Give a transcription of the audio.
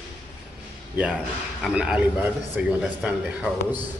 Yeah, I'm an early bird, so you understand the house.